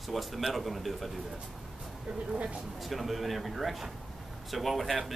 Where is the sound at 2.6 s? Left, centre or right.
Centre.